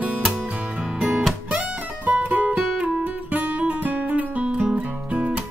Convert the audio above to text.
(no speech)